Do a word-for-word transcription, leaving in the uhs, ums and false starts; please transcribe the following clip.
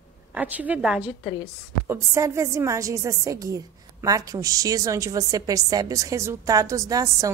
Atividade três. Observe as imagens a seguir. Marque um X onde você percebe os resultados da ação.